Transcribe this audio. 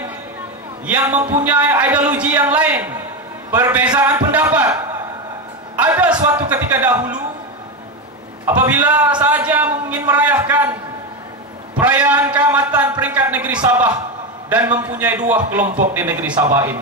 Yang mempunyai ideologi yang lain, perbezaan pendapat. Ada suatu ketika dahulu, apabila sahaja ingin merayakan perayaan Kaamatan peringkat negeri Sabah dan mempunyai dua kelompok di negeri Sabah ini.